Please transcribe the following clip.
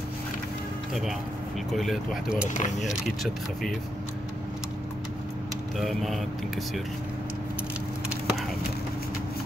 تبع الكويلات واحدة ورا الثانية، أكيد شد خفيف تا ما تنكسر محلها.